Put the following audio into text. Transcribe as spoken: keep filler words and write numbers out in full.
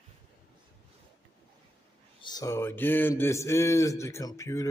So again, this is the computer.